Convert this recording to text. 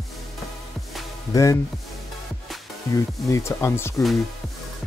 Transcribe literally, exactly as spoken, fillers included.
Then you need to unscrew.